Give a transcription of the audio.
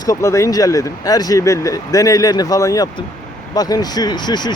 Mikroskopla da inceledim. Her şey belli. Deneylerini falan yaptım. Bakın şu şu şu.